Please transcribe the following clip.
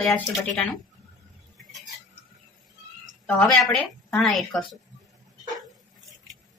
તૈયાર છે બટેટાનું. તો હવે આપણે ધાણા એડ કરશું.